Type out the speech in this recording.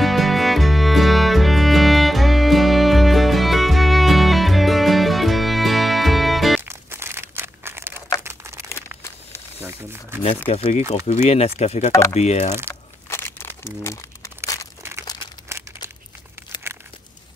Nescafe की coffee भी है, नेस्कैफे का कप भी है यार।